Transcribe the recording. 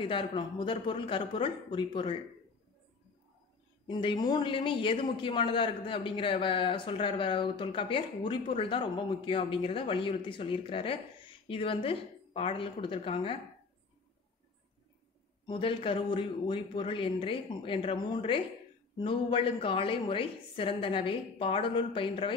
இதாக இருக்கணும். முதற் பொருள், கருப்பொருள், உரிப்பொருள். இந்த மூணுலேயுமே எது முக்கியமானதாக இருக்குது அப்படிங்கிற சொல்கிறார் தொல்காப்பியர். உரிப்பொருள் தான் ரொம்ப முக்கியம் அப்படிங்கிறத வலியுறுத்தி சொல்லியிருக்கிறாரு. இது வந்து பாடலில் கொடுத்துருக்காங்க. முதல் கரு உரிப்பொருள் என்ற மூன்றே நூவழுங்காலை முறை சிறந்தனவே பாடலுள் பயின்றவை.